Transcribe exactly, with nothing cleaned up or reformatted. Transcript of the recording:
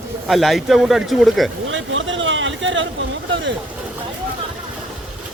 ആ ലൈറ്റ് അങ്ങോട്ട് അടിച്ചു കൊടുക്ക്.